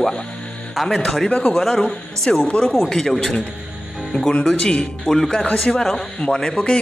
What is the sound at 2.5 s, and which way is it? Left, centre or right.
Speech, left.